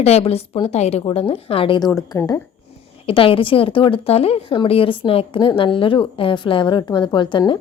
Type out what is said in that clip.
Table spoon തൈര് കൂടെ ഒന്ന് ആഡ് ചെയ്ത് കൊടുക്കുന്നുണ്ട്. ഈ തൈര് ചേർത്ത് കൊടുത്താൽ നമ്മുടെ ഈ ഒരു സ്നാക്കിന് നല്ലൊരു ഫ്ലേവർ കിട്ടും. അതുപോലെ തന്നെ.